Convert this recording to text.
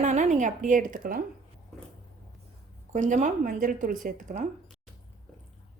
வேணான்னா நீங்கள் அப்படியே எடுத்துக்கலாம். கொஞ்சமாக மஞ்சள் தூள் சேர்த்துக்கலாம்.